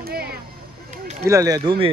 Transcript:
I la leh duh mi?